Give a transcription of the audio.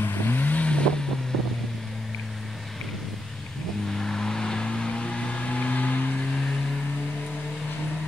(no speech)